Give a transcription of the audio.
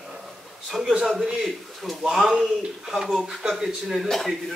선교사들이 그 왕하고 가깝게 지내는 계기를.